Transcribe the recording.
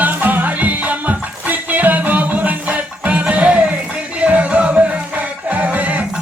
மாரியம்மா சித்திர கோபுரம் கட்டவே. சித்திர கோபுரம் கட்டவே.